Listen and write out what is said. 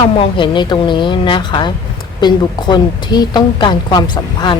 เรามองเห็นในตรงนี้นะคะ เป็นบุคคลที่ต้องการความสัมพันธ์